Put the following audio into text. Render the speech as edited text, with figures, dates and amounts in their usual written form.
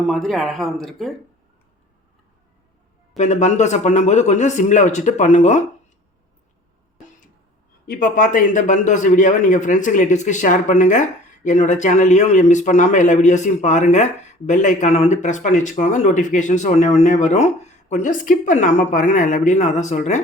மாதிரி அழகாக வந்திருக்கு. இப்போ இந்த பன் தோசை பண்ணும்போது கொஞ்சம் சிம்மில் வச்சுட்டு பண்ணுங்க. இப்போ பார்த்த இந்த பன் தோசை வீடியோவை நீங்கள் ஃப்ரெண்ட்ஸுக்கு ரிலேட்டிவ்ஸ்க்கு ஷேர் பண்ணுங்கள். என்னோடய சேனலையும் மிஸ் பண்ணாமல் எல்லா வீடியோஸையும் பாருங்கள். பெல் ஐக்கானை வந்து ப்ரெஸ் பண்ணி வச்சுக்கோங்க. நோட்டிஃபிகேஷன்ஸும் ஒன்றே ஒன்றே வரும். கொஞ்சம் ஸ்கிப் பண்ணாமல் பாருங்கள். நான் எல்லா வீடியோவும் நான் தான் சொல்கிறேன்.